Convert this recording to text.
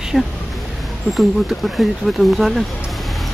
Вот он будет проходить в этом зале.